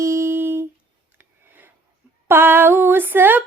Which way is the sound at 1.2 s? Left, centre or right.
Right.